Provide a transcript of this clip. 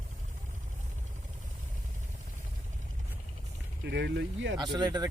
এটা হইলো ইয়া। আসলে এটা।